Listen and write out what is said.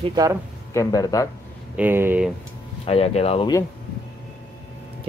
Verificar que en verdad haya quedado bien.